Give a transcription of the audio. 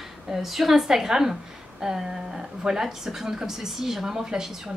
Sur Instagram. Voilà, qui se présente comme ceci. J'ai vraiment flashé sur